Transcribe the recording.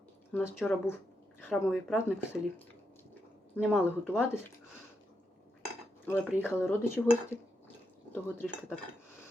У нас вчора був храмовий праздник в селі. Не мали готуватись, але приїхали родичі в гості, того трішки так.